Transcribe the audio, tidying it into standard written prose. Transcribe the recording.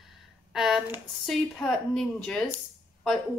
Super Ninjas. I